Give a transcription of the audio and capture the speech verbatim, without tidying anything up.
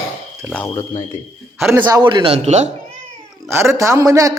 त्याला आवडत नाही ते. हरण्यास आवडली ना तुला? अरे थांब म्हणे.